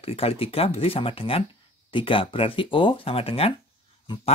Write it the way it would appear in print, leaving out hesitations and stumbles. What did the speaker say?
kali 3 berarti sama dengan 3. Berarti O sama dengan 4.